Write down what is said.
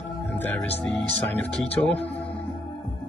And there is the sign of Quito.